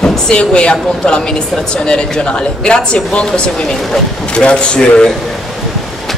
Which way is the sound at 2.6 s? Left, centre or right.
Centre.